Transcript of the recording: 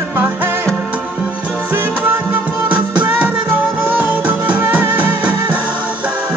In my hand. Seems like I'm gonna spread it all over the land.